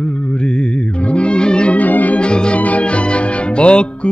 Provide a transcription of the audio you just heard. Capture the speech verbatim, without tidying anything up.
그리운。僕。